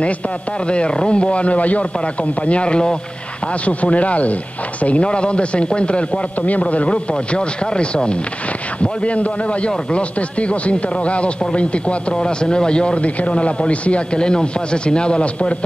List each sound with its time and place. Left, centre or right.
0.7 s a man's voice: left
3.6 s a man's voice: left
6.4 s a man's voice: left